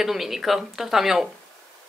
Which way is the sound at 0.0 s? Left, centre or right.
Centre.